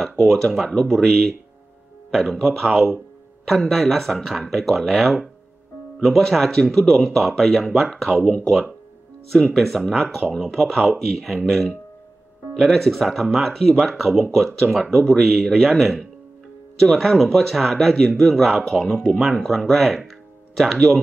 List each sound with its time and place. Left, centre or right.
0.0 s speech: centre
8.2 s speech: centre
9.3 s speech: centre